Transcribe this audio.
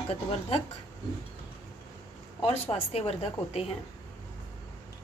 ताकतवर्धक और स्वास्थ्यवर्धक होते हैं।